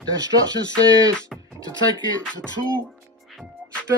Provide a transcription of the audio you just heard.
The instruction says to take it to 2 step.